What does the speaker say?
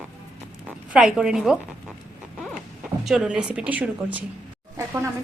Fry করে নিব। চলুন রেসিপিটি শুরু করছি। এখন আমি